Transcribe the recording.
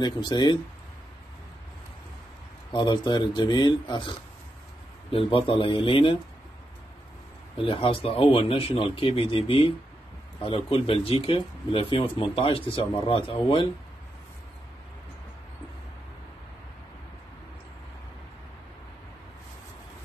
عليكم سيد. هذا الطير الجميل أخ للبطلة يلينا اللي حاصلة أول national KBDB على كل بلجيكا بال 2018، 9 مرات أول.